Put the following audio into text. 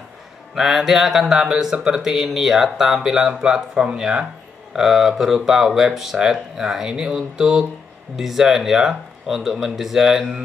Nanti akan tampil seperti ini ya, tampilan platformnya berupa website. Nah, ini untuk desain ya, untuk mendesain.